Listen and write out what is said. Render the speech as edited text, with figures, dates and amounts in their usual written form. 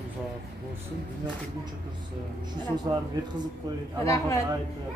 Uzoq bo'lsin, dunyo turguncha tursin. Shu so'zlarni yetkazib qo'ying, alohida aytib.